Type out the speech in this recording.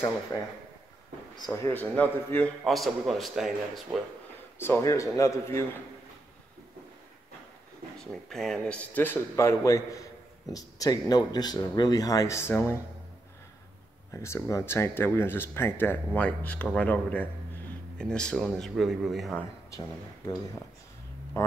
Ceiling fan. So here's another view. Also, we're going to stain that as well. So here's another view. Let me pan this. This is, by the way, let's take note, this is a really high ceiling. Like I said, we're going to tank that. We're going to just paint that white. Just go right over that. And this ceiling is really, really high, gentlemen. Really high.